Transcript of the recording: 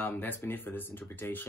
That's been it for this interpretation.